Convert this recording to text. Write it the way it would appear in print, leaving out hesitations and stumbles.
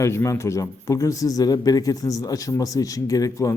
Ercüment Hocam. Bugün sizlere bereketinizin açılması için gerekli olan